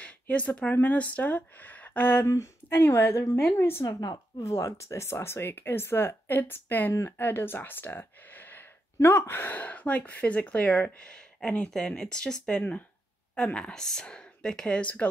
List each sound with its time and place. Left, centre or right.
0.0 s speech: left
2.2 s a woman's voice: left
3.8 s speech: left
4.4 s speech: left
9.0 s speech: left